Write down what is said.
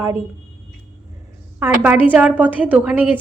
বাড়ি। আর বাড়ি যাওয়ার পথে দোকানে গেছি।